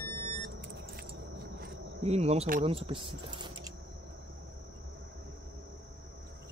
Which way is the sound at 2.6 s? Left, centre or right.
Right.